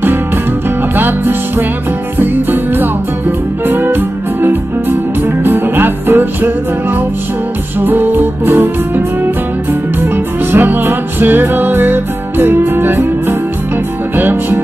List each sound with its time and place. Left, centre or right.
0.9 s music: right
7.8 s music: right
14.1 s music: right